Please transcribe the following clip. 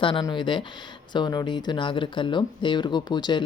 ದೇವಸ್ಥಾನನೂ ಇದೆ. ಸೊ ನೋಡಿ, ಇದು ನಾಗರಕಲ್ಲು. ದೇವ್ರಿಗೂ ಪೂಜೆ.